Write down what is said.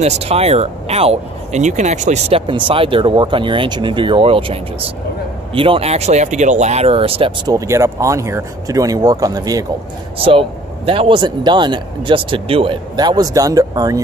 This tire out, and you can actually step inside there to work on your engine and do your oil changes. You don't actually have to get a ladder or a step stool to get up on here to do any work on the vehicle. So that wasn't done just to do it. That was done to earn